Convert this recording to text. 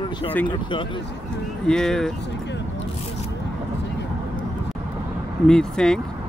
ये मीर सिंह।